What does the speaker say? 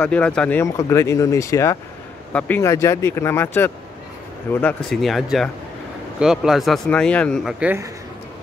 Tadi rencananya mau ke Grand Indonesia, tapi nggak jadi, kena macet. Ya udah kesini aja, ke Plaza Senayan, oke.